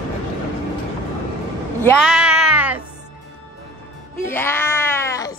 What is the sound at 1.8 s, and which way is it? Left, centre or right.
Music, centre.